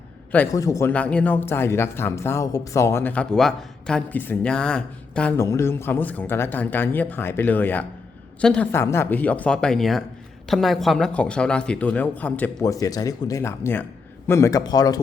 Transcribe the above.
หลายคนถูกคนรักเนี่ยนอกใจหรือรักสามเศร้าคบซ้อนนะครับหรือว่าการผิดสัญญา การหลงลืมความรู้สึกของกันและกันการเงียบหายไปเลยอะ่ะ ฉันถัดสามดาบหรือ Three of Swords ใบเนี้ยทำนายความรักของชาวราศีตุลแล้วความเจ็บปวดเสียใจที่คุณได้รับเนี่ยมันเหมือนกับพอเราถูก